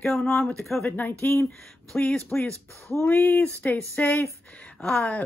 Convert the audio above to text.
Going on with the COVID-19. Please, please, please stay safe.